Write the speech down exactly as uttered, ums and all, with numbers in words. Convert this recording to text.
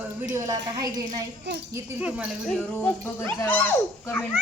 व्हिडिओला आता हाय गई नाही येतील तुम्हाला व्हिडिओ, रोज बघत जावा, कमेंट.